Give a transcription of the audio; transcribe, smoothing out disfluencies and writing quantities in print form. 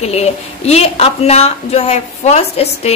के लिए ये अपना जो है फर्स्ट।